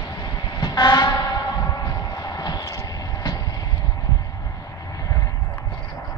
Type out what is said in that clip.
(no speech)